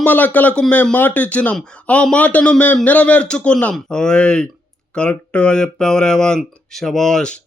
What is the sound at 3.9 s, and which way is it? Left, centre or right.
Speech, centre.